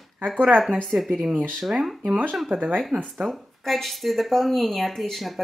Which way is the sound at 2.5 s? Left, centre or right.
Right.